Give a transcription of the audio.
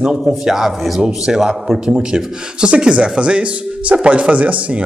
Não confiáveis, ou sei lá por que motivo. Se você quiser fazer isso, você pode fazer assim.